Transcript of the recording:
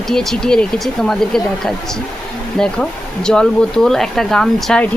ছিটিয়ে ছিটিয়ে রেখেছি, তোমাদেরকে দেখাচ্ছি। দেখো জল বোতল, একটা গামছা এটি।